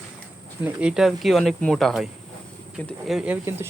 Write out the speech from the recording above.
মানে এইটা আর কি অনেক মোটা হয়, কিন্তু এর কিন্তু।